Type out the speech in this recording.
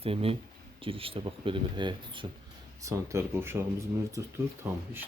Sistemi girişdə bax belə bir həyət üçün sanitar qovşağımız mövcuddur. Tam.